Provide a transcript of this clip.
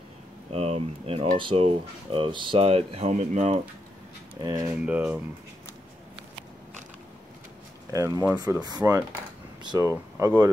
And also a side helmet mount, and one for the front. So I'll go ahead.